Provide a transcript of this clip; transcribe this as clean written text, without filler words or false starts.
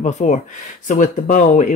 before. So with the bowl, it